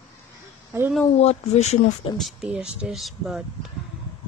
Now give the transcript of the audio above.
I don't know what version of MCP is this, but